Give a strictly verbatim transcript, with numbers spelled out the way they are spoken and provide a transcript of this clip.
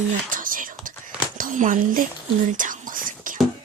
미니어처 재료들 더 많은데 오늘은 작은 거 쓸게요.